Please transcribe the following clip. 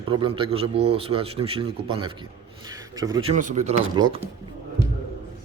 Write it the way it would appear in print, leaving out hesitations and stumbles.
Problem tego, że było słychać w tym silniku panewki. Przewrócimy sobie teraz blok.